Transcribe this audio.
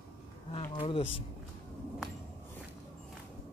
Ha, oradasın.